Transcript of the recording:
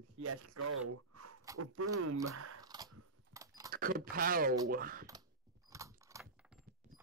CSGO. Boom. Kapow.